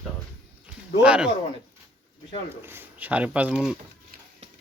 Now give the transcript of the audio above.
ডোল বড় অনেক, বিশাল ডোল। 5.5 মন।